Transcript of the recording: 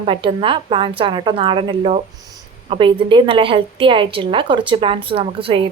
പറ്റുന്ന പ്ലാന്റ്സ് ആണ് കേട്ടോ നാടൻ യെല്ലോ. അപ്പോൾ ഇതിന്റെ നല്ല ഹെൽത്തി ആയിട്ടുള്ള കുറച്ച് പ്ലാന്റ്സ് നമുക്ക്.